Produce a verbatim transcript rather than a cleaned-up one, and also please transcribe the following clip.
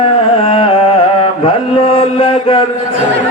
ভালো লাগার।